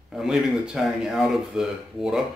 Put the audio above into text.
I'm leaving the tang out of the water.